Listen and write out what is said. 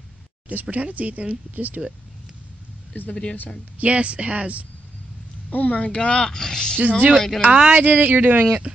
Just pretend it's Ethan. Just do it. Is the video starting? Yes, it has. Oh my gosh. Just do it. I did it. You're doing it.